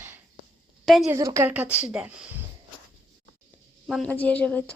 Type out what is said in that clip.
Będzie drukarka 3D. Mam nadzieję, że wy to.